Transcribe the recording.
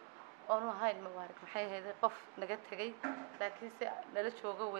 Oonu ahayn Mubaarak maxay ahayd qof naga tegay, laakiinse nala joogo.